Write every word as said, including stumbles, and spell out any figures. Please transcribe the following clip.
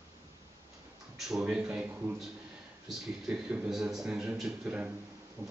człowieka i kult wszystkich tych bezecnych rzeczy, które